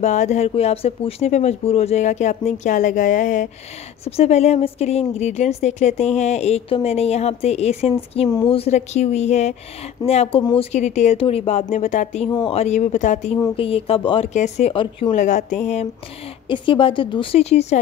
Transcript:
बाद हर कोई आपसे पूछने पे मजबूर हो जाएगा कि आपने क्या लगाया है। सबसे पहले हम इसके लिए इंग्रेडिएंट्स देख लेते हैं। एक तो मैंने यहाँ पे एसेंस की मूज़ रखी हुई है। मैं आपको मूज़ की डिटेल थोड़ी बाद में बताती हूँ और ये भी बताती हूँ कि ये कब और कैसे और क्यों लगाते हैं। इसके बाद जो दूसरी चीज़ चाहिए।